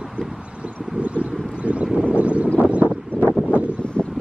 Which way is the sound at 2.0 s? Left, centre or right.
Right.